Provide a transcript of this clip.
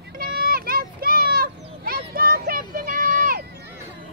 Let's go! Let's go, Kryptonite!